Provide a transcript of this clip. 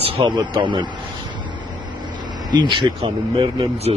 Ցավը տանեմ։ Ինչ եք անում, մեռնեմ ձեզ։